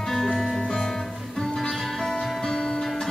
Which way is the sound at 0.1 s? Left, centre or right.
Centre.